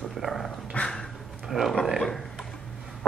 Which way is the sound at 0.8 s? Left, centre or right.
Left.